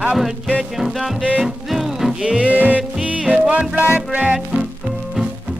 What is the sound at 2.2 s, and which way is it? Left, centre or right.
Music, centre.